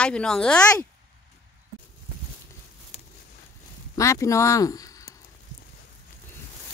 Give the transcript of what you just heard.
พี่น้องเอ้ย มาพี่น้อง